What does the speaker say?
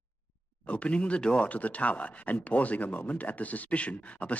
Opening the door to the tower and pausing a moment at the suspicion of a